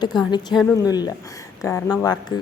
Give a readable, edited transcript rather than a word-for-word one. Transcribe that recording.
കാണിക്കാനൊന്നുമില്ല, കാരണം വർക്ക്.